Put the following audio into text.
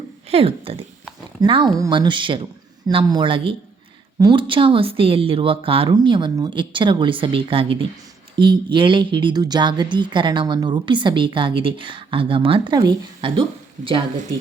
ಹೇಳುತ್ತದೆ. ನಾವು ಮನುಷ್ಯರು ನಮ್ಮೊಳಗೆ ಮೂರ್ಛಾವಸ್ಥೆಯಲ್ಲಿರುವ ಕಾರುಣ್ಯವನ್ನು ಎಚ್ಚರಗೊಳಿಸಬೇಕಾಗಿದೆ. ಈ ಎಳೆ ಹಿಡಿದು ಜಾಗತೀಕರಣವನ್ನು ರೂಪಿಸಬೇಕಾಗಿದೆ. ಆಗ ಮಾತ್ರವೇ ಅದು ಜಾಗತೀಕರಣ.